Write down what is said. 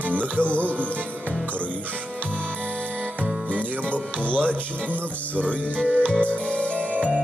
На холодной крыше небо плачет навзрыд.